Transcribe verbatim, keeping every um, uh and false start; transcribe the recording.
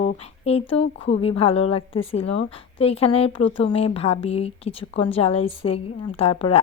এই তো খুবই ভালো লাগতেছিল। তো এখানে প্রথমে ভাবি কিছুক্ষণ জ্বালাইছে, তারপরে।